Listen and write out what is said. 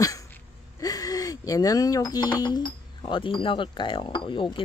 얘는 여기 어디 넣을까요? 여기.